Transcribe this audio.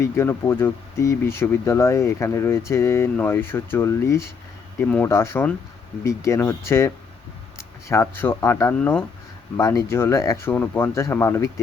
বিজ্ঞান ও প্রযুক্তি বিশ্ববিদ্যালয়, এখানে রয়েছে 940টি মোট আসন। বিজ্ঞান হচ্ছে 758, বাণিজ্য হলো 149 আর মানবিক।